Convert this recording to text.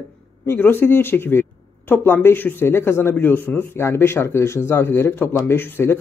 Migros hediye çeki veriyor. Toplam 500 TL kazanabiliyorsunuz. Yani 5 arkadaşınızı davet ederek toplam 500 TL.